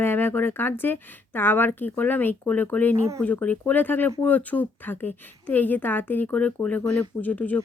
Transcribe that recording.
ব্যা করে কাঁদছে। তা আবার কী করলাম, এই কোলে কোলে নিয়ে পুজো করি। কোলে থাকলে পুরো চুপ থাকে। তো এই যে তাড়াতাড়ি করে কোলে কোলে পুজো টুজো।